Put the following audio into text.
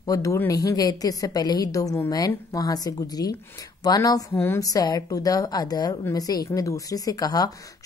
वो दूर नहीं गए थे, उससे पहले ही दो वुमेन वहां से गुजरी। One of whom said to the other, उनमें से एक ने दूसरे से कहा,